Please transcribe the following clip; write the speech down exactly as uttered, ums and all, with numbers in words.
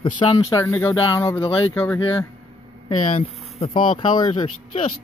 The sun's starting to go down over the lake over here, and the fall colors are just